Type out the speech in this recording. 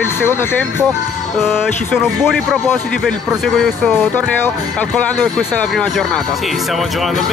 Il secondo tempo ci sono buoni propositi per il proseguo di questo torneo, calcolando che questa è la prima giornata. Sì, stiamo giocando.